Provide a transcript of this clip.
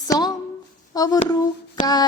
Сон в рукаві.